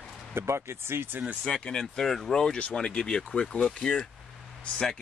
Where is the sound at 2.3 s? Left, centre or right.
Centre.